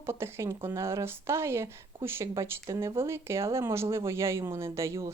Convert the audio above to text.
Потихеньку наростає, кущик, бачите, невеликий, але, можливо, я йому не даю.